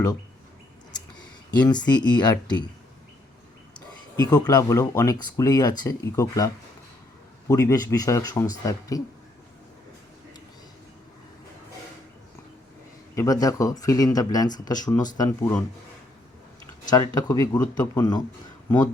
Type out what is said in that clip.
হলো NCERT. Eco club হলো অনেক স্কুলেই আছে ইকো ক্লাব, পরিবেশ বিষয়ক সংস্থা একটি। এবার দেখো fill in the blanks অর্থাৎ শূন্যস্থান পূরণ। চারেরটা খুবই গুরুত্বপূর্ণ। মধ্য